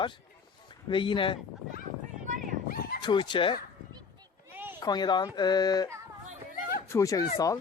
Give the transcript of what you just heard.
Ve yine Tuğçe. Konya'dan Tuğçe Ünsal.